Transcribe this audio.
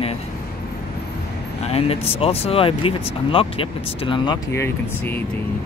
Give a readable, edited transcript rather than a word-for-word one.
And it's also, I believe it's unlocked. Yep, it's still unlocked. Here you can see the